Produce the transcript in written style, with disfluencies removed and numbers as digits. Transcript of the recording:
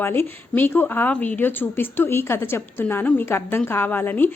మీకు ఆ వీడియో చూపిస్తూ ఈ కథ చెప్తున్నాను, మీకు అర్థం కావాలని.